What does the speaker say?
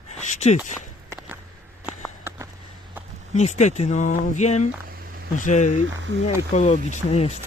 Szczyt. Niestety, no wiem, że nieekologiczne jest.